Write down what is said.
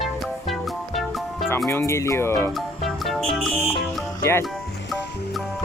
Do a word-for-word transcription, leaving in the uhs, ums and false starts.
Kamyon geliyor. Gel.